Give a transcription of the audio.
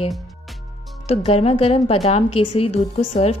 तो गर्मा गर्म बादाम केसरी दूध को सर्व।